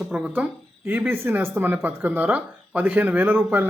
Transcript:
ప్రభుత్వం ఈబీసీ నేస్తం అనే పథకం ద్వారా 15,000 రూపాయలు.